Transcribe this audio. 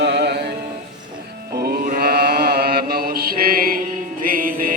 পুরানো সেই দিনে।